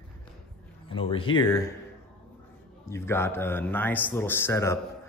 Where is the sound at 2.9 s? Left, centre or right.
Centre.